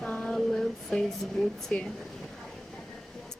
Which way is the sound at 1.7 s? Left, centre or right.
Left.